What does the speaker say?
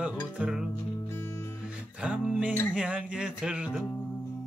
Поутру там меня где-то ждут.